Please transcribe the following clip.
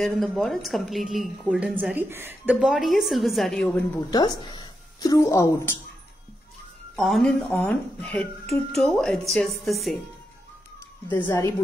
In the border, it's completely golden zari. The body is silver zari woven buttas throughout. On and on, head to toe, it's just the same. The zari.